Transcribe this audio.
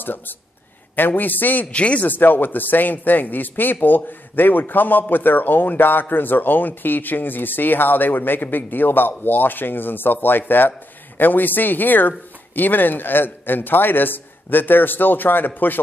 And we see Jesus dealt with the same thing. These people, they would come up with their own doctrines, their own teachings. You see how they would make a big deal about washings and stuff like that. And we see here, even in Titus, that they're still trying to push